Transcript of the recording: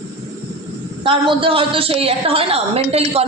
তার মধ্যে হয়তো সেই একটা হয় না মেন্টালি।